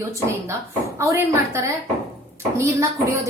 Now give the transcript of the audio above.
ಯೋಚನೆಯಿಂದ ಅವ್ರೇನ್ ಮಾಡ್ತಾರೆ, ನೀರ್ನ ಕುಡಿಯೋದಕ್ಕೆ.